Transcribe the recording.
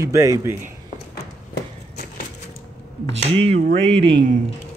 Baby. G rating.